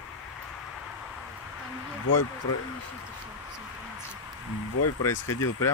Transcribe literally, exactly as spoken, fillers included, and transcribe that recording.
Там есть Бой, про... Бой происходил прямо.